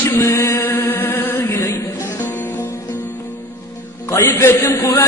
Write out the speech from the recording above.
Kayıp ettim kuvvet.